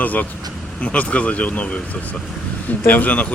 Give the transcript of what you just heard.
Назад, можна сказати, оновив це все. Я вже.